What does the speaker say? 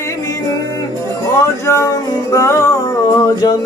Ocağında can.